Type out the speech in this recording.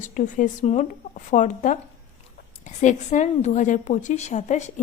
To face mode for the session 2025-27।